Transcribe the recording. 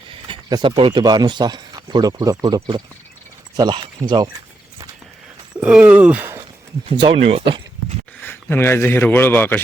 कसा पळतोय बा नुसता पुढं पुढं पुढं पुढं. चला जाऊ, जाऊन येऊ आता. आणि काय हिरवळ बा कशी.